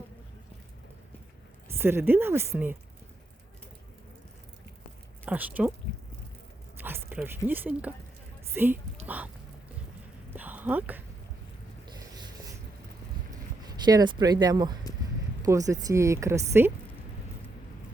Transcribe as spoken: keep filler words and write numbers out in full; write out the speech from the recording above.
Середина весни. А що? А справжнісінька зима. Так. Ще раз пройдемо повз цієї краси.